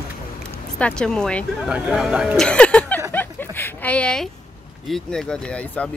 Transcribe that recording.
Staat je mooi. Dankjewel, dankjewel. En jij? Heat nigga there, i sabi.